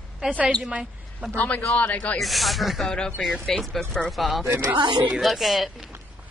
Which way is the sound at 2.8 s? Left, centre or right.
Centre.